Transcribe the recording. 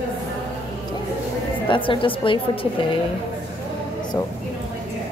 So that's our display for today. So.